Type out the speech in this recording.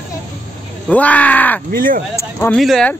वाह मिल्यो। अँ मिल्यो यार।